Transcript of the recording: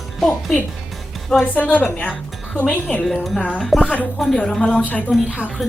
ปกปิด รอยเส้นเลือดแบบเนี้ยคือไม่เห็นแล้วนะ มาค่ะทุกคนเดี๋ยวเรามาลองใช้ตัวนี้ทาครึ่ง